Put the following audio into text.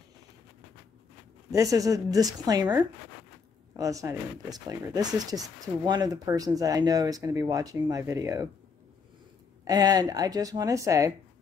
This is a disclaimer. Well, it's not even a disclaimer. This is just to one of the persons that I know is going to be watching my video. And I just want to say,